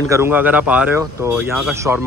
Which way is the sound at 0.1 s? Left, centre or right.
Centre.